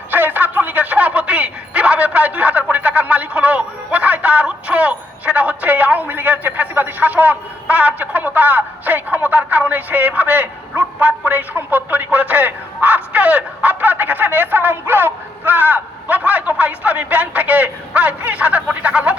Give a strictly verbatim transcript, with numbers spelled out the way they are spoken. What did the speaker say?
সেই ছাত্রলীগের সভাপতি কিভাবে প্রায় দুই হাজার কোটি টাকার মালিক হলো, কোথায় তার উৎস? সেটা হচ্ছে এই আওয়ামী লীগের যে ফ্যাসিবাদী শাসন, তার যে ক্ষমতা, সেই ক্ষমতার কারণে সে এভাবে লুটপাট করে এই সম্পদ তৈরি করেছে। আজকে আপনারা দেখেছেন এস আলম গ্রুপ তারা দফায় দফায় ইসলামী ব্যাংক থেকে প্রায় ত্রিশ হাজার কোটি টাকা।